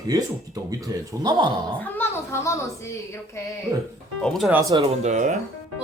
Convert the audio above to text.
계속 있다고 밑에 존나 많아. 3만 원, 4만 원씩 이렇게. 그래. 어부전에 왔어요, 여러분들.